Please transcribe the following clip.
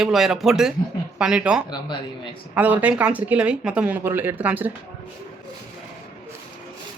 Cable ஒயரை போட்டு பண்ணிட்டோம். ரொம்ப அதிகமாயிடுச்சு. அதை ஒரு டைம் காமிச்சிரு, கீழே வை. மொத்தம் மூணு பொருள் எடுத்து காமிச்சிரு.